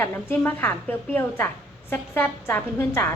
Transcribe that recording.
กับน้ำจิ้มมะขามเปรี้ยวๆจ้ะแซ่บๆจ้าเพื่อนๆจ๋า